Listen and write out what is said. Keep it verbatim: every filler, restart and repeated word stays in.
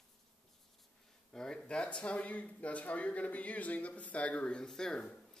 All right, that's how you, that's how you're gonna be using the Pythagorean theorem.